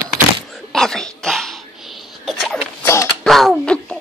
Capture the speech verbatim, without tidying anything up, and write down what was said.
Every day. It's every day. Boom.